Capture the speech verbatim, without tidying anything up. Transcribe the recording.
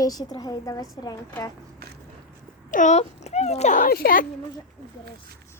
Boję się trochę jej dawać rękę. O, Bo się. Nie może ugryźć.